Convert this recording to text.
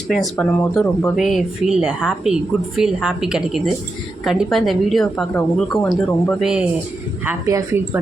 Experience பண்ணும்போது ரொம்பவே feel happy, good feel happy கிடைக்கிது. கண்டிப்பாக இந்த வீடியோவை பார்க்குற உங்களுக்கும் வந்து ரொம்பவே ஹாப்பியாக ஃபீல்.